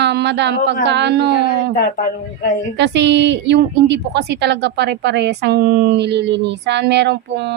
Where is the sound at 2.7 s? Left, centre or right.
Right.